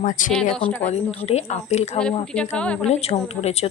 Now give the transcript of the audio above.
আমার ছেলে এখন কদিন ধরে আপেল খাবো আপেল খাবো বলে ঝোঁক ধরেছে।